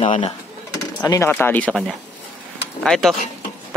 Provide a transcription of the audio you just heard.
Na. Ano yung nakatali sa kanya? Ah, ito.